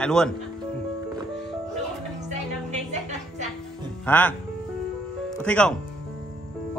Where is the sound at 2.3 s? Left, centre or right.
Right.